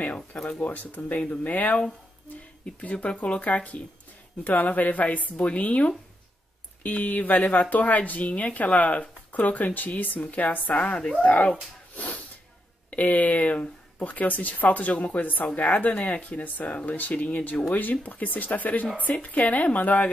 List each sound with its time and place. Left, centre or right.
0.0 s a sound: left
0.4 s speech: left
0.7 s a woman's voice: left
1.1 s speech: left
1.4 s a woman's voice: left
11.0 s speech: centre
12.9 s a woman's voice: left